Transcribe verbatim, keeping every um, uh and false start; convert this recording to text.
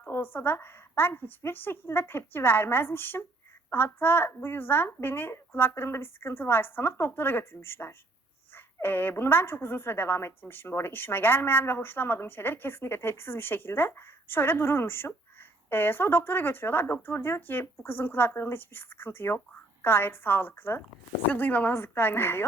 Olsa da ben hiçbir şekilde tepki vermezmişim. Hatta bu yüzden beni kulaklarımda bir sıkıntı var sanıp doktora götürmüşler. Ee, bunu ben çok uzun süre devam ettirmişim bu arada. İşime gelmeyen ve hoşlanmadığım şeyleri kesinlikle tepkisiz bir şekilde şöyle dururmuşum. Ee, sonra doktora götürüyorlar. Doktor diyor ki bu kızın kulaklarında hiçbir sıkıntı yok. Gayet sağlıklı. Sizi duymamazlıktan geliyor.